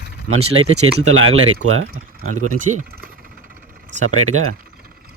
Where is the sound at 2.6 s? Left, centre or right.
Right.